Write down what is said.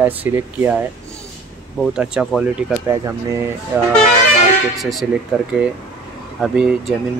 Select किया है। बहुत अच्छा क्वालिटी का प्याज हमने मार्केट से सिलेक्ट करके अभी ज़मीन।